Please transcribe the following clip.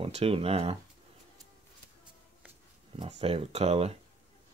One too now. My favorite color.